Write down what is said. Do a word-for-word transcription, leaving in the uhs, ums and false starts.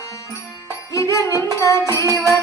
ಇದು ನಿನ್ನ ಜೀವನ.